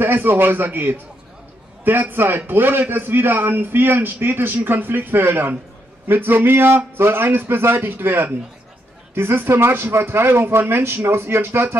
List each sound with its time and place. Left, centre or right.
0.0 s a man's voice: right